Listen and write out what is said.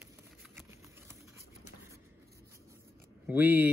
We